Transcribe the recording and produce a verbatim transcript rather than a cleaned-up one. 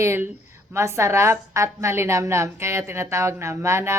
Masarap at malinamnam. Kaya tinatawag na mana.